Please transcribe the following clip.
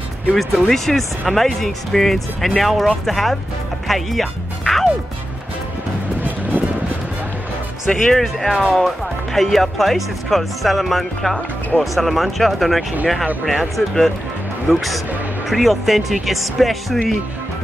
It was delicious, amazing experience, and now we're off to have a paella. Ow! So here is our paella place. It's called Salamanca or Salamanca. I don't actually know how to pronounce it, but it looks pretty authentic, especially